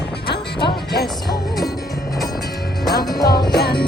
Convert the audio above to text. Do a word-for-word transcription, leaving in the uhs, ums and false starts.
Hamburg is home. Hamburg.